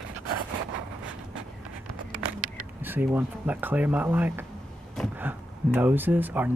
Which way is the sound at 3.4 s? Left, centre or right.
Right.